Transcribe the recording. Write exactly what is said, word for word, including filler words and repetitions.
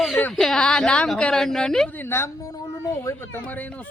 હા, નામકરણ નો ની. બધી નામનું ને ઓલું ન હોય, પણ તમારે એનો.